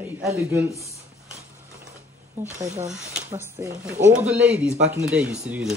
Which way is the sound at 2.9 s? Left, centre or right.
Centre.